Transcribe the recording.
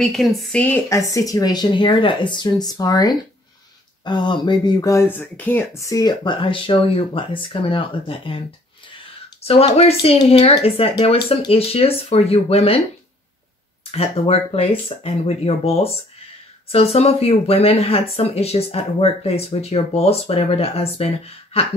We can see a situation here that is transpiring. Maybe you guys can't see it, but I show you what is coming out at the end. So what we're seeing here is that there were some issues for you women at the workplace and with your boss. So some of you women had some issues at the workplace with your boss, whatever that has been happening.